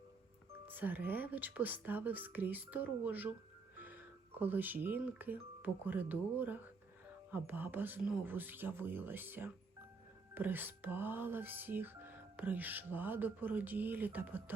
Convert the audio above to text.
Царевич поставив скрізь сторожу коло жінки, по коридорах, а баба знову з'явилася. Приспала всіх, прийшла до породілі та.